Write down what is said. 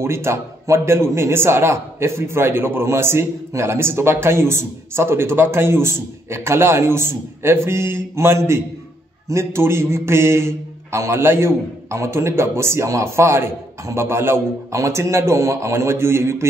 Oríta wọ́n dẹ́lòmíì ní sàárà. Every Friday lọ́gbọ̀dọ̀ máa ṣe ní Àlàmísì tó bá kányìn oṣù, Saturday tó bá kányìn oṣù, ẹ̀kan láàrin oṣù, every Monday, nítorí wípé àwọn aláyẹ̀wò, àwọn tó nígbàgbọ́ sí àwọn àfáà rẹ̀, àwọn babaláwo, àwọn tí ń nádọ̀ wọn, àwọn ni wọ́n jẹ́ òye wípé.